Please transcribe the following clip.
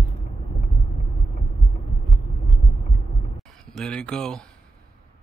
Let it go.